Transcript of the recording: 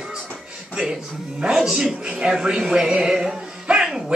There's magic everywhere. And